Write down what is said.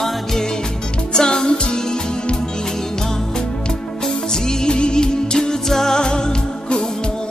Madyetsa mtima zinthu.